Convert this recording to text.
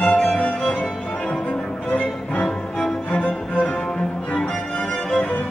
(no speech)